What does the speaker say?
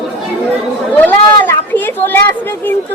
OLA লাফিয়ে চলে আসবে কিন্তু।